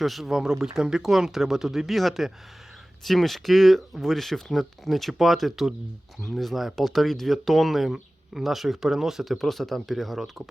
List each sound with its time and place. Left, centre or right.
0.0 s speech: centre